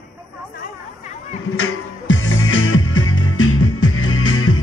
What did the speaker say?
(no speech)